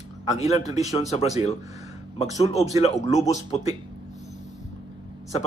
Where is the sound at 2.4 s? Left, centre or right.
Left.